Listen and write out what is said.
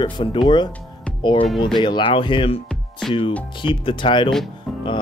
Fundora, or will they allow him to keep the title?